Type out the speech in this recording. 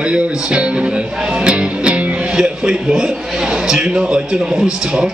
Why are you always talking, man? Yeah, wait, what? Do you not like that I'm always talking?